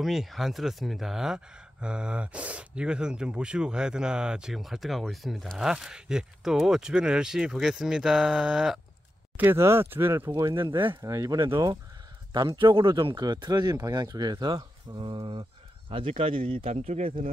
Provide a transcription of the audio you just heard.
안 쓸었습니다. 이것은 좀 모시고 가야 되나 지금 갈등하고 있습니다. 예, 또 주변을 열심히 보겠습니다. 이렇게 해서 주변을 보고 있는데 이번에도 남쪽으로 좀 그 틀어진 방향 쪽에서 아직까지 이 남쪽에서는.